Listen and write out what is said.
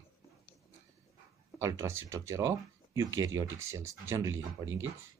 Ultrastructure of eukaryotic cells generally हम पढ़ेंगे।